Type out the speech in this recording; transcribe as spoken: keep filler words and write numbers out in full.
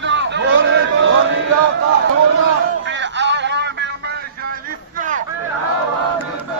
موريتانيا طاحونة. بأوامر مجالسنا.